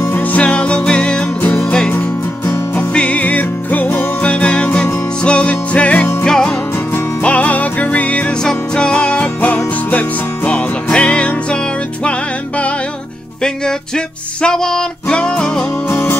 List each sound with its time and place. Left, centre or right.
0.1 s music: left
1.9 s music: left
4.3 s music: centre
6.2 s music: centre
7.2 s music: left
15.9 s music: left